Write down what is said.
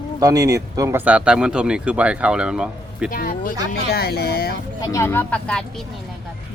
ตอนนี้นี่ตรงปราสาทตาเมือนธมนี่คือบ่ให้เข้าเลยแมันบ่ปิด โอ้ยยังไม่ได้แล้ว ก็ย้อนว่าประกาศปิดนี่แหละก็